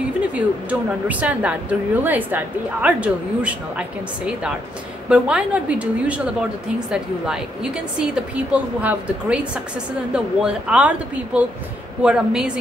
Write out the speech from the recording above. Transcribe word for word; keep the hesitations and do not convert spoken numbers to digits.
Even if you don't understand that, to realize that they are delusional, I can say that. But why not be delusional about the things that you like? You can see the people who have the great successes in the world are the people who are amazing.